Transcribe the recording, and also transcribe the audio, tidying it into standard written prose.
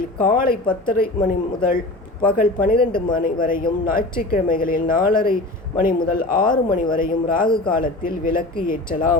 காலை 10:30 மணி முதல் பகல் 12 மணி வரையும், ஞாயிற்றுக்கிழமைகளில் 4:30 மணி முதல் 6 மணி வரையும் ராகு காலத்தில் விளக்கு ஏற்றலாம்.